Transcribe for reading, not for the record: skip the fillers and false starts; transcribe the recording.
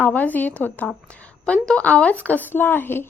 आवाज येत होता. पण तो आवाज कसला आहे?